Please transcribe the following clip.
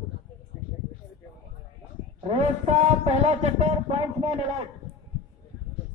Race का पहला चक्कर, पॉइंट्समैन अलर्ट।